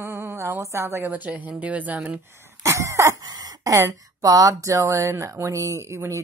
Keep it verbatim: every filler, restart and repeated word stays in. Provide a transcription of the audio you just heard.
It almost sounds like a bunch of Hinduism and and Bob Dylan when he when he.